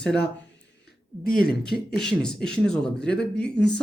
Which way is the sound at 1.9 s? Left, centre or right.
Centre.